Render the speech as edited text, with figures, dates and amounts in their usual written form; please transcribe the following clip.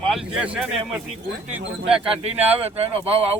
માલ જે છે ને એમાંથી ગુલટી ગુલટા કાઢીને આવે તો એનો ભાવ.